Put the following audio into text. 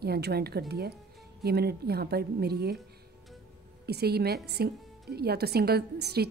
यहाँ ज्वाइंट कर दिया है। ये मैंने यहाँ पर मेरी ये इसे ही मैं या तो सिंगल स्टिच।